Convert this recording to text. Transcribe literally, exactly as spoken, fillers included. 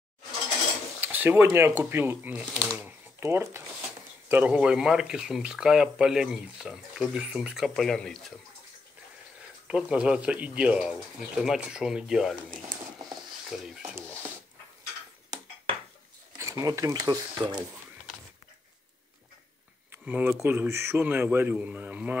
Сегодня я купил торт торговой марки «Сумская паляница», то бишь «Сумская паляниця». Торт называется «Идеал». Это значит, что он идеальный, скорее всего. Смотрим состав. Молоко сгущенное, вареное.